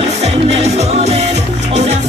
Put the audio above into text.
Está en el poder. Obras.